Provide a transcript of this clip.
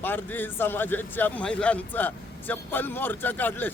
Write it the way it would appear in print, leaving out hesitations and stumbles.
पारधी समाजाच्या महिलांचा चप्पल मोर्चा काढले.